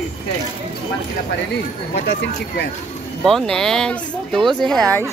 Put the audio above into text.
Tem. Mas aquele aparelhinho, bota 150. Bonés, 12 reais.